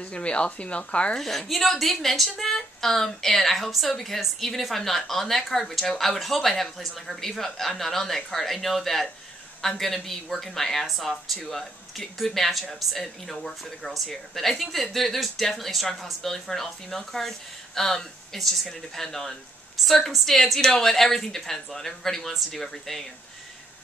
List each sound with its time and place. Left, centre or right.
0.0 s speech: left
1.1 s a woman's voice: centre